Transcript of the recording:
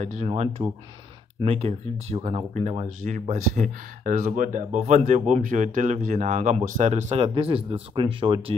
I didn't want to make a video kana kupinda mazviri, but zvokuti mafans eBombshell Television haangambosariri. Saka this is the screenshot.